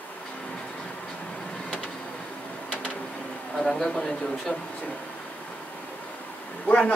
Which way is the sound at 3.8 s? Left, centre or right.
Centre.